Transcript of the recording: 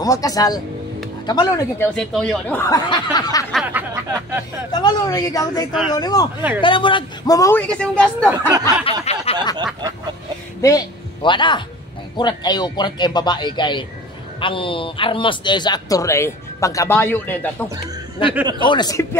Magkasal, kabalo na gyud kayo sa toyo nimo. Kabalo na gyud kayo sa toyo nimo. Kana murag mamawi kasi imong gasto. Di, wala. Kurat kayo babae kay ang armas dahil sa aktor ay pangkabayo na yung tato. Oh, nasipya.